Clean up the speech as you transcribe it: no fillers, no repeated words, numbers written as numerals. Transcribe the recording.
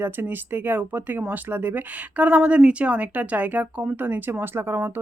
যাচ্ছে নিচ থেকে আর উপর থেকে মশলা দেবে, কারণ আমাদের নিচে অনেকটা জায়গা কম, তো নিচে মশলা করার মতো।